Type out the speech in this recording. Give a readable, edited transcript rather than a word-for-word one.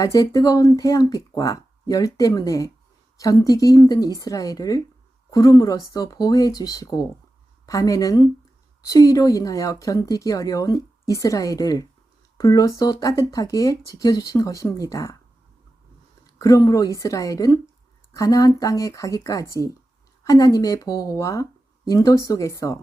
낮에 뜨거운 태양빛과 열 때문에 견디기 힘든 이스라엘을 구름으로써 보호해 주시고 밤에는 추위로 인하여 견디기 어려운 이스라엘을 불로써 따뜻하게 지켜주신 것입니다. 그러므로 이스라엘은 가나안 땅에 가기까지 하나님의 보호와 인도 속에서